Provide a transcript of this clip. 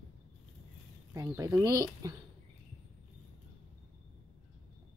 แต่งไปตรงนี้